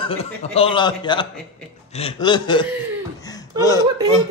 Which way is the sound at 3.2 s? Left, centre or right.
Centre.